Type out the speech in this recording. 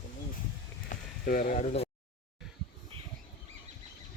വേറെ.